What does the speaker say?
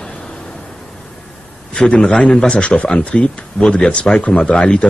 Für den reinen Wasserstoffantrieb wurde der 2,3 Liter